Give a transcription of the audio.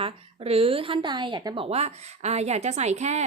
หรือท่านใดอยากจะบอกว่าอยากจะใส่แค่